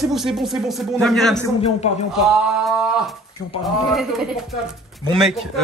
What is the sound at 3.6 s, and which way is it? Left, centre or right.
A man's voice, centre.